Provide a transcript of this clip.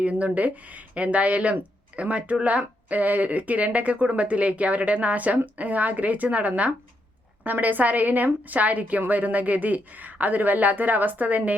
ചെയ്യുന്നുണ്ട്. എന്തായാലും മറ്റുള്ള കിരണിന്റെയൊക്കെ കുടുംബത്തിലേക്ക് അവരുടെ നാശം ആഗ്രഹിച്ച് നടന്ന നമ്മുടെ സരയിനും ശാരിക്കും വരുന്ന ഗതി അതൊരു വല്ലാത്തൊരവസ്ഥ തന്നെ.